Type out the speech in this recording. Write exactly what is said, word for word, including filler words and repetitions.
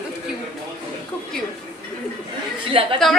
Cute, খুব cute. তো আমরা।